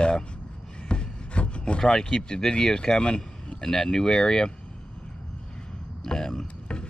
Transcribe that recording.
We'll try to keep the videos coming in that new area.